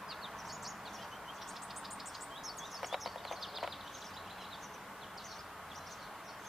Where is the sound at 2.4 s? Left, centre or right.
Centre.